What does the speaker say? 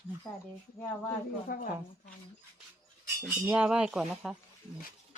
ค่ะเดี๋ยวย่าไหว้ก่อน ค่ะ เป็นย่าไหว้ก่อนนะคะ